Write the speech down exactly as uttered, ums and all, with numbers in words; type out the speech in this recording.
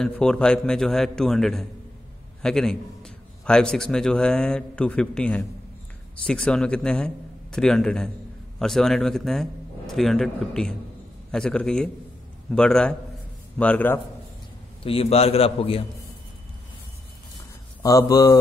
Four five में जो है टू हंड्रेड है, है कि नहीं। फाइव सिक्स में जो है टू फिफ्टी है, सिक्स सेवन में कितने हैं थ्री हंड्रेड है, और सेवन एट में कितने हैं three hundred fifty है। ऐसे करके ये बढ़ रहा है बार ग्राफ। तो ये बार ग्राफ हो गया। अब।